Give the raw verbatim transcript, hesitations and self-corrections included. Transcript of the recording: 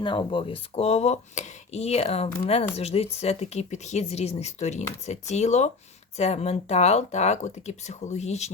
Обов'язково. І в мене завжди це такий підхід з різних сторін. Це тіло, це ментал, так, отакі психологічні.